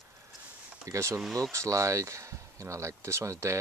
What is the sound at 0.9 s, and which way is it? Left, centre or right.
Speech, right.